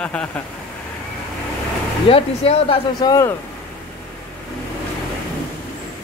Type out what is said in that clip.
Ya dhisik tak susul.